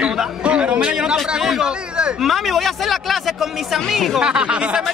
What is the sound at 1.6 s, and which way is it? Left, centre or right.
Speech, right.